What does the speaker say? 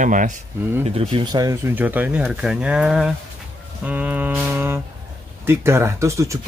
Mas, Dendrobium Sunjoto ini harganya 370.